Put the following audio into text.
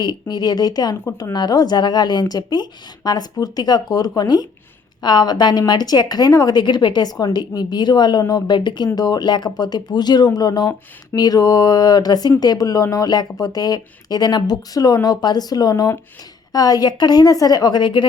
మీరు ఏదైతే అనుకుంటున్నారో జరగాలి అని చెప్పి మనస్ఫూర్తిగా కోరుకొని దాన్ని మడిచి ఎక్కడైనా ఒక దగ్గర పెట్టేసుకోండి. మీ బీరువాలోనో, బెడ్ కిందో, లేకపోతే పూజ రూమ్లోనో, మీరు డ్రెస్సింగ్ టేబుల్లోనో, లేకపోతే ఏదైనా బుక్స్లోనో, పర్సులోనో, ఎక్కడైనా సరే ఒక దగ్గర.